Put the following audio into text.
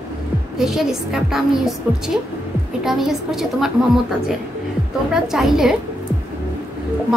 Facial স্ক্রাবটা আমি use করছি, এটা আমি ইউজ করছি তোমার মমতাজের। তোমরা চাইলে।